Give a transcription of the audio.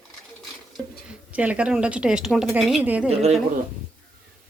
జీలకర్ర ఉండొచ్చు, టేస్ట్గా ఉంటుంది కానీ ఇదేదో. జీలకర్ర వేయకూడదు.